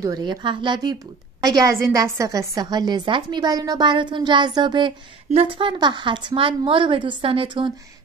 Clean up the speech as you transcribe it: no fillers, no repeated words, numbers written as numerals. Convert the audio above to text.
دوره پهلوی بود. اگه از این دست قصه ها لذت می‌برین و براتون جذابه، لطفاً و حتماً ما رو به دوستانتون.